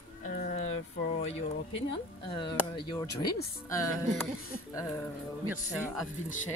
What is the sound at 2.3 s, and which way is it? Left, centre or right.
Speech, centre.